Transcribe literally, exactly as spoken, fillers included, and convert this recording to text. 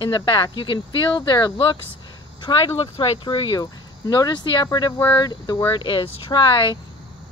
In the back. You can feel their looks. Try to look right through you. Notice the operative word. The word is try.